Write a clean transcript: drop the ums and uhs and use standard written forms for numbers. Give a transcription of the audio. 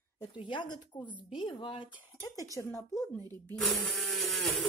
эту ягодку взбивать. Это черноплодный рябина.